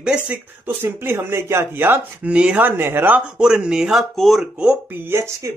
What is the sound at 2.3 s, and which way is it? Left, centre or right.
Speech, centre.